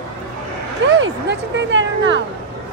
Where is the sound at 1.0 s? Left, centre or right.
Right.